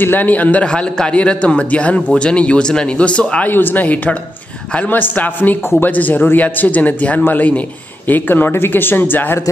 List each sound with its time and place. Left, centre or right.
0.0 s speech: left